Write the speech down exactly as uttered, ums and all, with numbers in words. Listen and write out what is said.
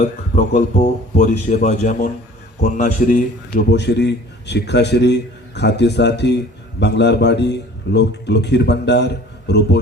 প্রকল্প পরিষেবা যেমন কন্যাশ্রী, যুবশ্রী, শিক্ষাশ্রী, খাদ্য সাথী, বাংলার বাড়ি, লক্ষ্মীর ভাণ্ডার, রূপ।